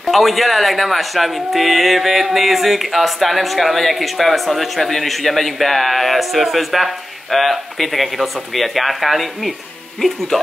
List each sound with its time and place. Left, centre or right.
0.0 s speech: centre